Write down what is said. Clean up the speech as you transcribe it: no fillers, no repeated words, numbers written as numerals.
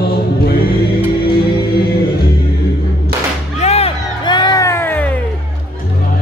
Yay!